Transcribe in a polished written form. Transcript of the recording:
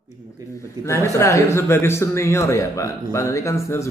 Mungkin begitu. Nah, ini terakhir sebagai senior ya Pak. Pak ini kan senior.